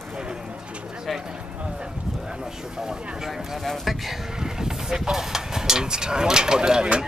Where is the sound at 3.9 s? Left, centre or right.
Centre.